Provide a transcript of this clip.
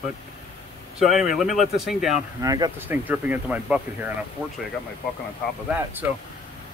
But so anyway, let me let this thing down. And I got this thing dripping into my bucket here, and unfortunately I got my bucket on top of that. So.